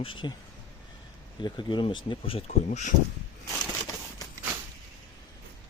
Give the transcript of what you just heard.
Ki plaka görünmesin diye poşet koymuş.